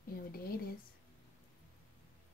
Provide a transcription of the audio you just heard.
You know what day it is.